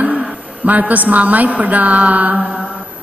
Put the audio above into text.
Marcos Mamay for the